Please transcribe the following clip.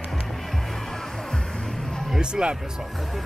É isso lá, pessoal. Tá tudo.